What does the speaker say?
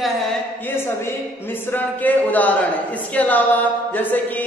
हैं, ये सभी मिश्रण के उदाहरण हैं। इसके अलावा जैसे कि